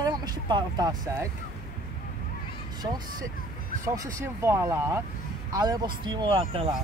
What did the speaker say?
Tady mám ještě pár otázek. Jsou si syn Voila, alebo Steve Ratela?